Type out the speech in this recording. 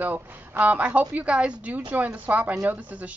So I hope you guys do join the swap. I know this is a